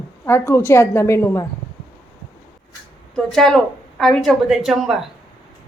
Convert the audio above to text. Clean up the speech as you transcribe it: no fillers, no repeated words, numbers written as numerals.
આટલું છે આજના મેનુમાં. તો ચાલો, આવી જાઓ બધા જમવા.